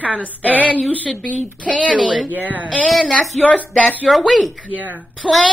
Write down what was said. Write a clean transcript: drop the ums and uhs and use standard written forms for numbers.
Kind of stuff. And you should be canning. It, yeah. And that's your week. Yeah. Plan.